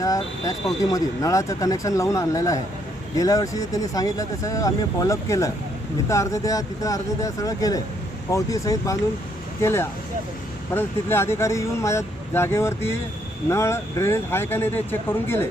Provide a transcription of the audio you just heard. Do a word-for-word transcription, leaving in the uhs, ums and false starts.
Tax पावतीमध्ये नळाचं connection लावून आणलेलं आहे. गेल्या वर्षी त्यांनी सांगितलं तसं आम्ही फॉलोअप केलं, इथं अर्ज द्या, तिथं अर्ज द्या, सगळं केले, पावतीसहित बांधून केल्या. परत तिथले अधिकारी येऊन माझ्या जागेवरती नळ ड्रेनेज आहे का नाही ते चेक करून गेले.